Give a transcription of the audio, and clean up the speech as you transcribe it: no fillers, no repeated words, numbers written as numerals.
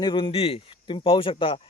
आणि रुंदी तुम्ही पाहू शकता.